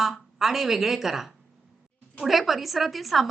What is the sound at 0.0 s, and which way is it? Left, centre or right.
A woman's voice, centre.